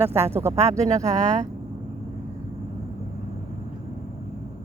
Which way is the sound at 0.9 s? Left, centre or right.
Centre.